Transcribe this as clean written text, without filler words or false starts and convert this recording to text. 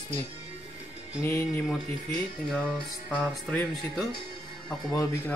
Nih, ini Nimo TV, tinggal start stream situ. Aku baru bikin.